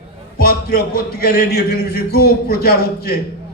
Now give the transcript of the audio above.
পত্র পত্রিকা, radio, television খুব প্রচার হচ্ছে।